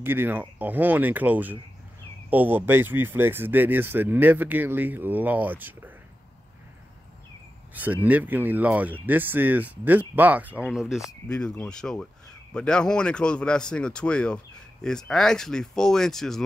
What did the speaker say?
Getting a horn enclosure over a bass reflex is that it's significantly larger. Significantly larger. This box, I don't know if this video is going to show it, but that horn enclosure for that single 12 is actually 4 inches.